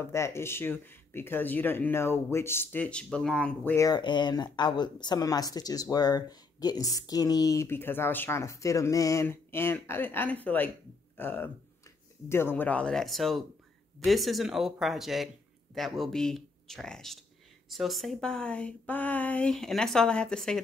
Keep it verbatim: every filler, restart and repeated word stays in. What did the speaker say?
Of that issue, because you don't know which stitch belonged where, and I was some of my stitches were getting skinny because I was trying to fit them in, and I didn't, I didn't feel like uh, dealing with all of that. So this is an old project that will be trashed. So say bye, bye. And that's all I have to say.